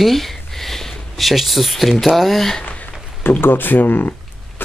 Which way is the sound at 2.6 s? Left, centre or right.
Left.